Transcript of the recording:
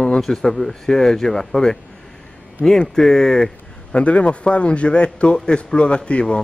Non ci sta più, si è girato, vabbè. Niente, andremo a fare un giretto esplorativo.